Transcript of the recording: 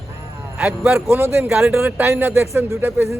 একবার কোনোদিন গাড়িটারে টাইম না দেখছেন দুইটা প্যাসেঞ্জার।